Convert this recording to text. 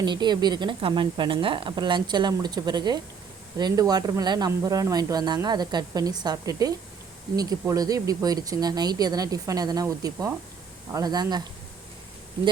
பண்ணிவிட்டு எப்படி இருக்குன்னு கமெண்ட் பண்ணுங்கள். அப்புறம் லஞ்செல்லாம் முடித்த பிறகு 2 வாட்டர் மெலன் 50 ரூபான்னு வாங்கிட்டு வந்தாங்க. அதை கட் பண்ணி சாப்பிட்டுட்டு இன்றைக்கி பொழுது இப்படி போயிடுச்சுங்க. நைட்டு எதனா டிஃபன் எதனா ஊற்றிப்போம், அவ்வளோதாங்க. இந்த.